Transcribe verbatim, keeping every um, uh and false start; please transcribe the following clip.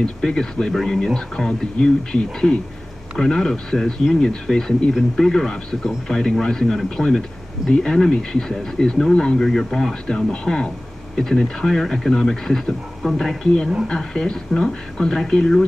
Biggest labor unions, called the U G T. Granados says unions face an even bigger obstacle fighting rising unemployment. The enemy, she says, is no longer your boss down the hall. It's an entire economic system. Contra quién haces, ¿no? Contra quién luchas.